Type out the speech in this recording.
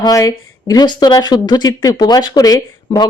হয়। গৃহস্থরা শুদ্ধ চিত্তে উপবাস করে।